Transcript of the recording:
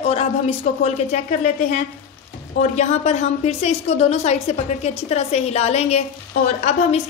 और अब हम इसको खोल के चेक कर लेते हैं। और यहाँ पर हम फिर से इसको दोनों साइड से पकड़ के अच्छी तरह से हिला लेंगे। और अब हम इस